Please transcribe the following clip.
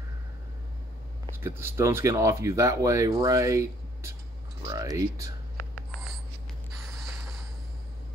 Let's get the stone skin off you that way. Right. Right.